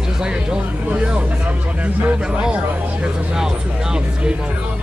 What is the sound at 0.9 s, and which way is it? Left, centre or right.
Speech, right.